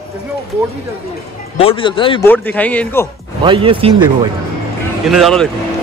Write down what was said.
इसमें वो बोट भी चलती है। बोट भी चलती है, अभी बोट दिखाएंगे इनको। भाई ये सीन देखो भाई, ये नज़ारा देखो।